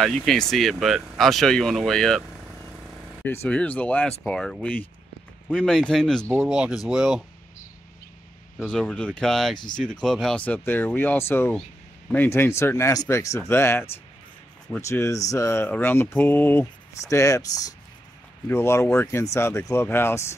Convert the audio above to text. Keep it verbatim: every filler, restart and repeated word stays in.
You can't see it, but I'll show you on the way up. Okay, so here's the last part. We, we maintain this boardwalk as well. Goes over to the kayaks. You see the clubhouse up there. We also maintain certain aspects of that, which is, uh, around the pool, steps. We do a lot of work inside the clubhouse.